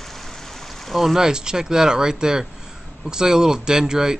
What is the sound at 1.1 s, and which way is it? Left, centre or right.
Speech, centre.